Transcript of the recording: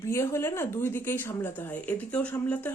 বিয়ে হলে না দুই দিকেই সামলাতে হয়, এদিকেও সামলাতে।